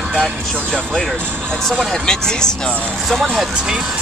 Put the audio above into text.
Back and show Jeff later. And someone had Mitzi Star. Someone had taped.